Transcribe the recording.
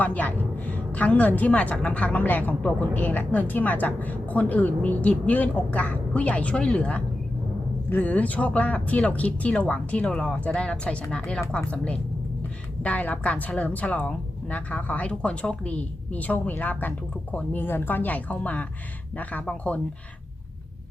อนใหญ่ ทั้งเงินที่มาจากน้ำพักน้ำแรงของตัวคุณเอง และเงินที่มาจากคนอื่นมีหยิบยื่นโอกาส ผู้ใหญ่ช่วยเหลือ หรือโชคลาภที่เราคิดที่เราหวังที่เรารอจะได้รับชัยชนะได้รับความสำเร็จ ได้รับการเฉลิมฉลองนะคะ ขอให้ทุกคนโชคดี มีโชคมีลาภกันทุกๆ คน มีเงินก้อนใหญ่เข้ามานะคะ บางคน